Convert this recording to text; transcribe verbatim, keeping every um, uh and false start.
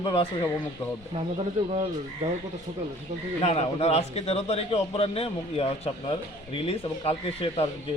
আজকে সব মুক্ত হবে। না, আমরা জানি যে ওনার যাওয়ার কথা সকালে, সকাল থেকে। না না, ওনার আজকে তেরো তারিখে অপরাহ্নে মুক- ইয়া হচ্ছে আপনার রিলিজ এবং কালকে সে তার যে।